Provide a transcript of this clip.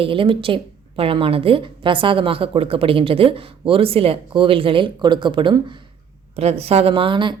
எலுமிச்சை பழமானது பிரசாதமாக கொடுக்கப்படுகின்றது. ஒரு சில கோவில்களில் கொடுக்கப்படும் பிரசாதமான.